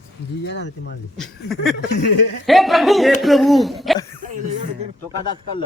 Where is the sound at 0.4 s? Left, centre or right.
Left.